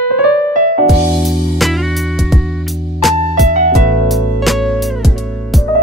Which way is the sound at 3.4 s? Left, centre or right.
Right.